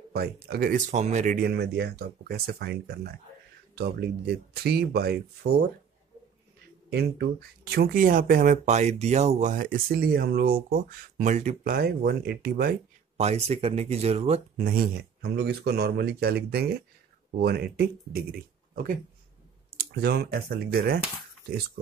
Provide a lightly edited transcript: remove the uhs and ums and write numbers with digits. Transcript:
पाई। अगर इस फॉर्म में रेडियन में दिया है तो आपको कैसे फाइंड करना है, तो आप लिख दीजिए 3/4 इंटू, क्योंकि यहाँ पे हमें पाई दिया हुआ है इसीलिए हम लोगों को multiply 180 by pi से करने की ज़रूरत नहीं है। हम लोग इसको नॉर्मली क्या लिख देंगे, 180 डिग्री। ओके, जब हम ऐसा लिख दे रहे हैं तो इसको।